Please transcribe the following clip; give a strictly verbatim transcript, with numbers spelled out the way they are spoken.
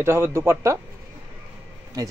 এটা হবে দুপাট্টা। এই যে।